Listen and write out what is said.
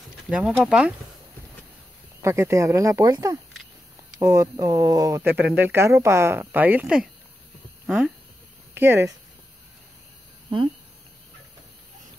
Llama a papá para que te abra la puerta. O te prende el carro para irte. ¿Ah? ¿Quieres? ¿Mm?